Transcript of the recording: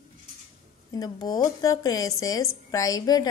In both the cases, private.